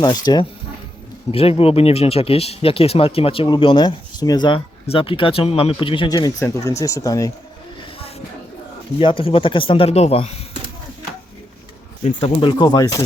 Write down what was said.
Grzech byłoby nie wziąć jakiejś. Jakie smaki macie ulubione? W sumie za aplikacją mamy po 99 centów, więc jeszcze taniej. Ja to chyba taka standardowa. Więc ta bąbelkowa jest też.